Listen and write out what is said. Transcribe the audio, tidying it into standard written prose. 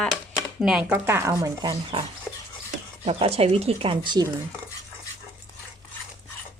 แนนก็กะเอาเหมือนกันค่ะ แล้วก็ใช้วิธีการชิม